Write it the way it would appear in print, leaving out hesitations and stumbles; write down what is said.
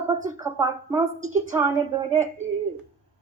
Kapatır kapatmaz iki tane böyle.